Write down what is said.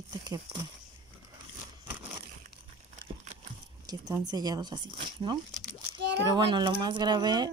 Que están sellados así, ¿no? Pero bueno, lo más grave.